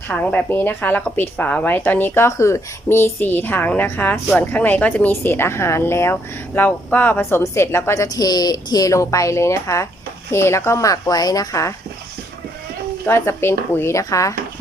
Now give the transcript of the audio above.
ถังแบบนี้นะคะ แล้วก็ปิดฝาไว้ตอนนี้ก็คือมี4ถังนะคะ ส่วนข้างในก็จะมีเศษอาหารแล้ว เราก็ผสมเสร็จแล้วก็จะเทลงไปเลยนะคะ เทแล้วก็หมักไว้นะคะ ก็จะเป็นปุ๋ยนะคะ